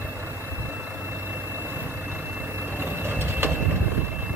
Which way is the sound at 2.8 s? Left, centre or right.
Right.